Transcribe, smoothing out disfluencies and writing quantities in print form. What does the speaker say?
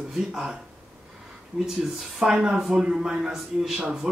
VI, which is final volume minus initial volume.